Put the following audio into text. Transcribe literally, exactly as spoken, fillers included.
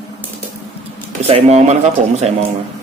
ไปใส่มองมานะครับผมใส่มองมา